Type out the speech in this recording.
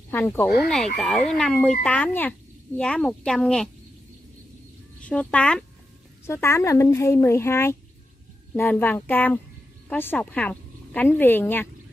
Hoành cũ này cỡ 58 nha, giá 100 ngàn. Số 8. Số 8 là Minh Hy 12. Nền vàng cam, có sọc hồng, cánh viền nha.